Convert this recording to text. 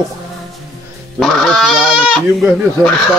Vou levar esse galo aqui e organizando.